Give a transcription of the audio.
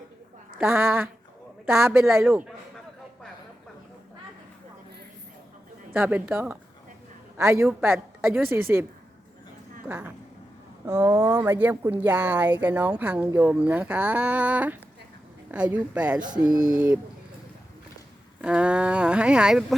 ตา ตาเป็นไรลูก ตาเป็นต้อ อายุ40กว่า โอ้มาเยี่ยมคุณยายกับน้องพังยมนะคะ อายุ80ให้หาย